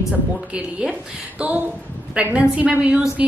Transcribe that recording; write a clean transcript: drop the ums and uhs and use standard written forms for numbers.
Support के लिए। तो प्रेगनेंसी में भी यूज